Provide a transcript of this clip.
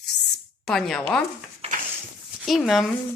Wspaniała. I mam